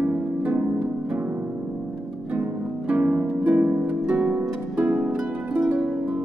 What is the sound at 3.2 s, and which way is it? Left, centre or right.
Harp, centre.